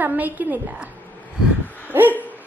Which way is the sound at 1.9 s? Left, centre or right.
Right.